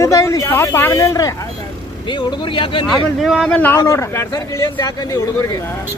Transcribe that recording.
ಇಲ್ಲಿ ಸ್ಟಾಪ್ ಆಗ್ಲಿಲ್ರಿ. ನೀ ಹುಡುಗರಿಗೆ ಯಾಕಂದಿ? ಆಮೇಲೆ ನೀವು, ಆಮೇಲೆ ನಾವು ನೋಡ್ರಿ. ಪ್ಯಾಡ್ಸರ್ ಗಿಳಿ ಅಂತ ಯಾಕಂದಿ ಹುಡುಗರಿಗೆ?